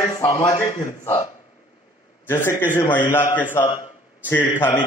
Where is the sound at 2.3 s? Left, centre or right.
Left.